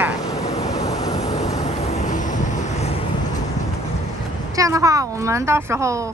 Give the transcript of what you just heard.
这样的话，我们到时候。